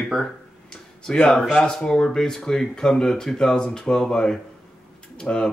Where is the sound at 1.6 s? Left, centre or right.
Centre.